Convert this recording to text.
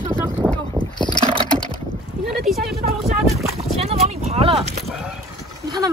上上，你看这底下有只大龙虾，在钳子往里爬了，你看到。